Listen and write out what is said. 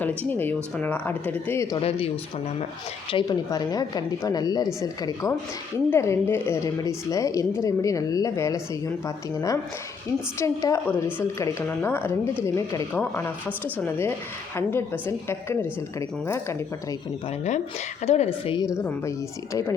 கழித்து நீங்கள் யூஸ் பண்ணலாம். அடுத்தடுத்து தொடர்ந்து யூஸ் பண்ணாமல் ட்ரை பண்ணி பாருங்கள். கண்டிப்பாக நல்ல ரிசல்ட் கிடைக்கும். இந்த ரெண்டு ரெமடிஸில் எந்த ரெமடி நல்ல வேலை செய்யும்னு பார்த்தீங்கன்னா, இன்ஸ்டண்ட்டாக ஒரு ரிசல்ட் கிடைக்கணும்னா ரெண்டுத்துலேயுமே கிடைக்கும். ஆனால் ஃபஸ்ட்டு சொன்னது 100% டக்குன்னு ரிசல்ட் கிடைக்குங்க. கண்டிப்பாக ட்ரை பண்ணி பாருங்கள். அதோட அதை செய்கிறது ரொம்ப ஈஸி. ட்ரை பண்ணி.